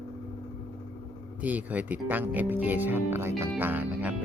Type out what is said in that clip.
ที่เคยติดตั้งแอปพลิเคชันอะไรต่างๆนะครับ